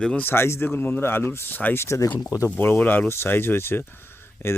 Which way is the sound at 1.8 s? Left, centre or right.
Left.